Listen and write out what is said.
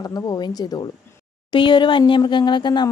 നടന്നു പോവുകയും ചെയ്തോളും. ഇപ്പോൾ ഈ ഒരു വന്യമൃഗങ്ങളൊക്കെ.